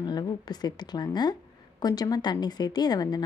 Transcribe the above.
அளவு உப்பு சேர்த்துக்கலாங்க. கொஞ்சமாக தண்ணி சேர்த்து இதை வந்து